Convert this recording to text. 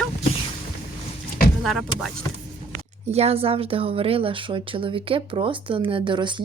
Ви зараз побачите. Я завжди говорила, що чоловіки просто не дорослі.